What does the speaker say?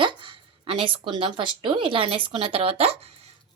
అనేసుకుందాం first. ఇలా అనేసుకున్న తర్వాత.